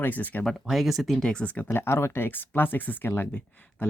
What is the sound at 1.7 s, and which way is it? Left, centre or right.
Speech, left.